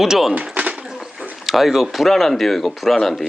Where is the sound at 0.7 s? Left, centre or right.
Centre.